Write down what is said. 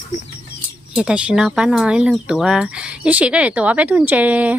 Ces tam sim no pab no ib leeg tuav, ib sim koj yuav tuav peb tug ntses.